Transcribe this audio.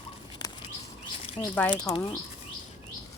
นี่ใบของ